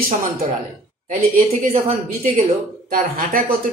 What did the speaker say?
সমান্তরালে। তাহলে এ থেকে যখন বিতে গেল তার হাঁটা কত?